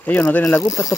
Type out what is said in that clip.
Ellos no tienen la culpa, estos.